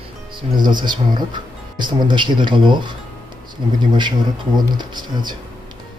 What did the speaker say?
Сегодня 28 урок. Если мы дошли до глаголов, сегодня будет небольшой урок вводный, так сказать.